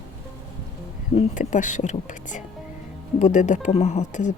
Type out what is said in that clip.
Ну, типа, що робиться? Буде допомагати.